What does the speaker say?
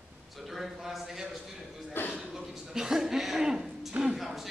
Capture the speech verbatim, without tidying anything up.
So during class, they have a student who's actually looking stuff up to add to the conversation.